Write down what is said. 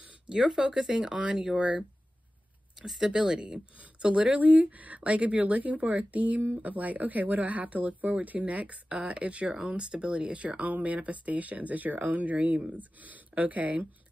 You're focusing on your stability. So literally, like if you're looking for a theme of like, okay, what do I have to look forward to next? It's your own stability. It's your own manifestations. It's your own dreams. Okay.